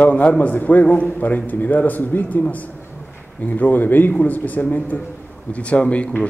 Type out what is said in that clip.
Usaban armas de fuego para intimidar a sus víctimas, en el robo de vehículos especialmente, utilizaban vehículos.